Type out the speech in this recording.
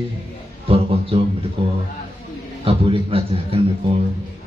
Para kanca menika kabulih nglajengaken menika.